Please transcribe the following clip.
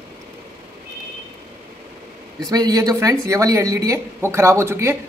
इसमें ये जो फ्रेंड्स ये वाली एलईडी है वो ख़राब हो चुकी है।